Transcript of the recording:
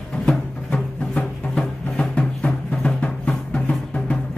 (no speech)